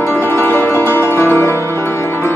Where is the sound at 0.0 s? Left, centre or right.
Left.